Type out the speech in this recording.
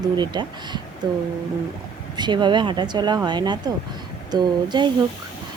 দূর এটা, তো সেভাবে হাঁটা চলা হয় না তো। তো যাই হোক।